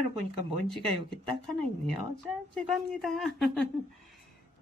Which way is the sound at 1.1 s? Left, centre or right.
Centre.